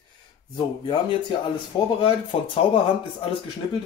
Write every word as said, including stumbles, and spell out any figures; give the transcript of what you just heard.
So, wir haben jetzt hier alles vorbereitet. Von Zauberhand ist alles geschnippelt.